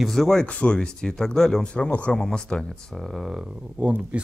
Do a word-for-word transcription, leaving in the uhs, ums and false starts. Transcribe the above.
Взывай к совести и так далее, он все равно хамом останется. Он.